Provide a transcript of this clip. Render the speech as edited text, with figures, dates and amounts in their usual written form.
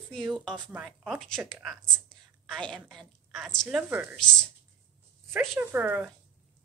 View of my object art. I am an art lover. First of all,